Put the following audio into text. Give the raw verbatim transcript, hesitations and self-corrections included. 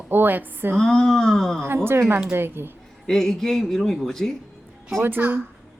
오엑스 아, 한 줄 오케이. 만들기. 예, 이 게임 이름이 뭐지? 뭐지?